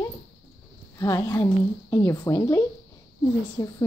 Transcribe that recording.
Hi, honey. And you're friendly? Yes, you're friendly.